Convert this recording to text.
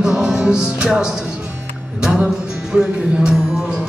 It's just another brick in the wall.